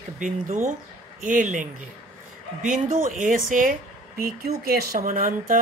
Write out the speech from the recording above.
बिंदु ए लेंगे। बिंदु ए से PQ के समानांतर।